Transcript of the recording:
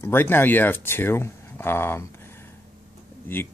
Right now you have two. You